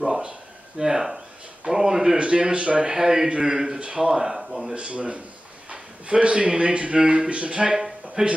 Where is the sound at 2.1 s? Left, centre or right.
Right.